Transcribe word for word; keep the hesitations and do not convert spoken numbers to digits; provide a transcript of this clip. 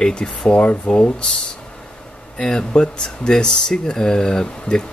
eighty-four volts, and but the, uh, the